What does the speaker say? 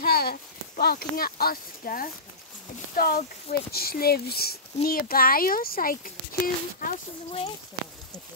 Her barking at Oscar, a dog which lives nearby us, like 2 houses away.